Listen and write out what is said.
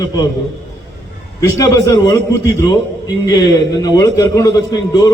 ಅವ್ರದ್ದು. ಕೃಷ್ಣಪ್ಪ ಸರ್ ಒಳಗ್ ಕೂತಿದ್ರು. ಹಿಂಗೆ ನನ್ನ ಒಳಗ್ ಕರ್ಕೊಂಡು ಹೋದ ತಕ್ಷಣ ಹಿಂಗ್ ಡೋರ್.